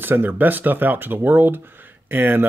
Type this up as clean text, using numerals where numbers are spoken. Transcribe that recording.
Send their best stuff out to the world. And